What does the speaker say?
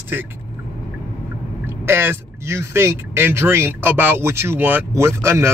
As you think and dream about what you want with another.